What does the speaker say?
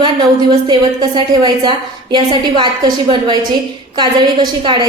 9 दिवस तेवत कसा ठेवायचा, यासाठी वात कशी बनवायची, काजळी कशी काढायची.